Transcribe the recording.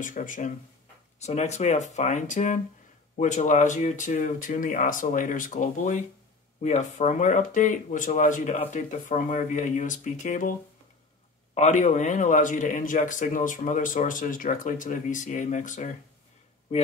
Description. So next we have FineTune, which allows you to tune the oscillators globally. We have firmware update, which allows you to update the firmware via USB cable. Audio in allows you to inject signals from other sources directly to the VCA mixer. We